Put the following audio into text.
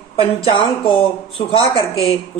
पंचांग को सुखा करके।